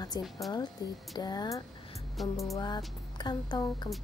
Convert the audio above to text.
Simple, tidak membuat kantong.